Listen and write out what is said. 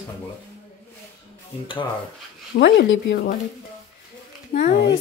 My wallet. In car. Why you leave your wallet? Nice.